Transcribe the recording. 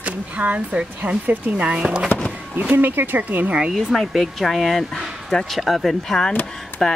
Steam pans, they're $10.59. You can make your turkey in here. I use my big giant Dutch oven pan, but